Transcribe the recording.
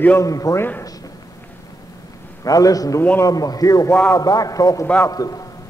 Young prince. I listened to one of them here a while back talk about that.